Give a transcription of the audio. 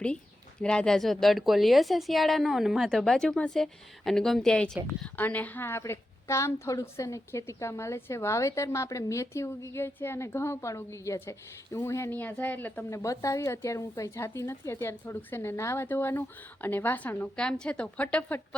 આપણી રાધા જો દડકો લે છે શિયાળાનો અને માધવ બાજુમાં છે અને ગમતી આવી છે. અને હા, આપણે કામ થોડુંક છે ને ખેતી કામ હાલે છે. વાવેતરમાં આપણે મેથી ઉગી ગઈ છે અને ઘઉં પણ ઉગી ગયા છે. હું હે ત્યાં જાય એટલે તમને બતાવી. અત્યારે હું કંઈ જાતી નથી, અત્યારે થોડુંક છે ને નાવા ધોવાનું અને વાસણનું કામ છે, તો ફટાફટ.